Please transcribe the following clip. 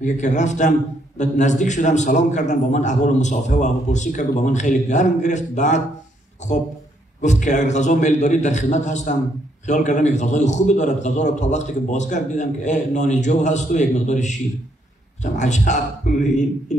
می‌گه که رفتم نزدیک شدم، سلام کردم، با من احوال مصافحه و احوال پرسی کرد و با من خیلی گرم گرفت. بعد خب گفت که اگر غذا میل دارید در خدمت هستم. خیال کردم یک غذای خوبی دارد. غذا را تا وقتی که باز کرد دیدم که نان جو هست و یک مقدار شیر. گفتم عجب، این.